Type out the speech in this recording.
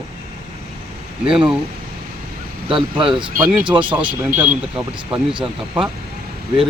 నేను దాన్ని స్పందించవలసిన అవసరం ఎంతైనా ఉంది కాబట్టి స్పందించాను తప్ప వేరే.